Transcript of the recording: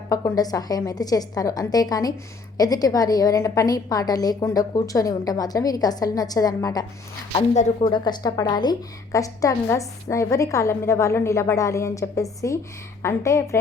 తప్పకుండా సహాయం అయితే చేస్తారు. అంతేకాని ఎదుటి వారు ఎవరైనా పని పాట లేకుండా కూర్చొని ఉంటే మాత్రం వీరికి అసలు నచ్చదనమాట. అందరూ కూడా కష్టపడాలి, కష్టంగా ఎవరి కాళ్ళ మీద వాళ్ళు నిలబడాలి అని చెప్పేసి అంటే.